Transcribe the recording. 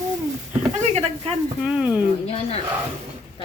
Agoy kadaghan. Inyo na.